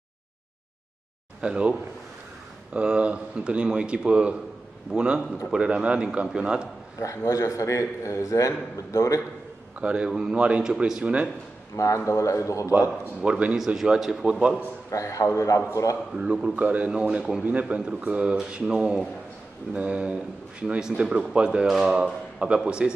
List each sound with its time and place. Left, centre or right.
1.4 s a man's voice: centre
7.0 s a man's voice: left
9.8 s a man's voice: centre
11.7 s a man's voice: left
13.2 s speech: centre
13.7 s a man's voice: centre
14.9 s a man's voice: left
16.1 s a man's voice: centre